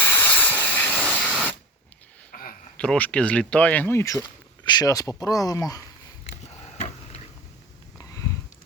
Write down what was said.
Трошки злітає. Ну нічого, зараз поправимо.